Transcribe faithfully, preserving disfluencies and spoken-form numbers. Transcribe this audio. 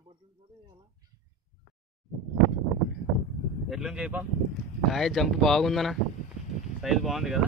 ఎట్లుంది జైపాల్? కాయ jump బాగుందనా, size బాగుంది కదా.